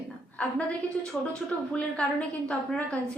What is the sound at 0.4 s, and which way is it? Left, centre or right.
A woman's voice, centre.